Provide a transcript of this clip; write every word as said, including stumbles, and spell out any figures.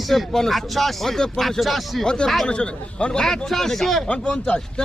আটশো আশি, আটশো আশি, পঞ্চাশ।